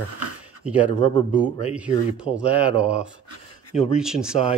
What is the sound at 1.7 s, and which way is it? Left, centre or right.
Speech, centre.